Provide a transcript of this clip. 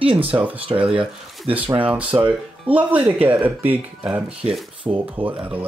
in South Australia this round. So lovely to get a big hit for Port Adelaide.